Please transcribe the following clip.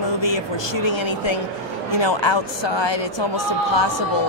Movie, if we're shooting anything, you know, outside, it's almost impossible.